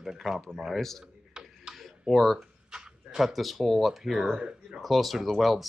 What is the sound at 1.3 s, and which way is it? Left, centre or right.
Tick-tock, centre.